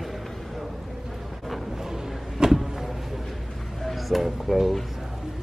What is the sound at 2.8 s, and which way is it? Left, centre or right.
Music, centre.